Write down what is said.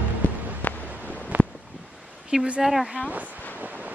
He was at our house?